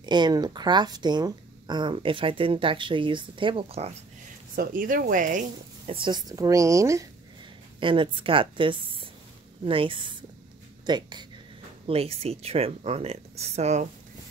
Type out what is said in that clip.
In crafting if I didn't actually use the tablecloth. So either way, it's just green and it's got this nice thick lacy trim on it. So